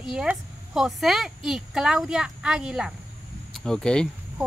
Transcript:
Y es José y Claudia Aguilar. Ok.